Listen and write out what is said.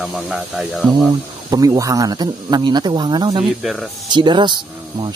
Mangga taya. Muhun, pemi wahangan teh namina teh wahangan naon nami? Cideres. Cideres.